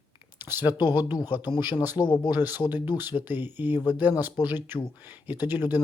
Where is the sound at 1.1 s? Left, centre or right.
Left.